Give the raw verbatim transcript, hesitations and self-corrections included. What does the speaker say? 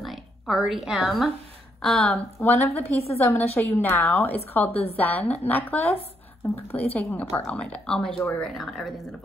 I already am. Um, one of the pieces I'm gonna show you now is called the Zen necklace. I'm completely taking apart all my, all my jewelry right now and everything's in a